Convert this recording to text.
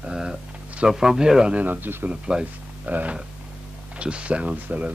So from here on in, I'm just going to play just sounds that I